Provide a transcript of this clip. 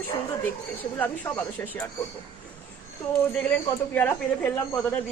সুন্দর দেখতে, সেগুলো আমি সব আপনার সাথে শেয়ার করবো। তো দেখলেন কত পেয়ারা পেরে ফেললাম, কতটা।